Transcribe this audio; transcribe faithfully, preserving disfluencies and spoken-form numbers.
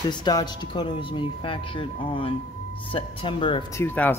This Dodge Dakota was manufactured on September of two thousand.